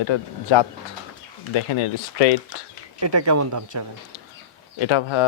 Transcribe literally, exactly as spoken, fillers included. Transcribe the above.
এটা জাত দেখেন, এর স্ট্রেট। এটা কেমন দাম চাবেন? এটা।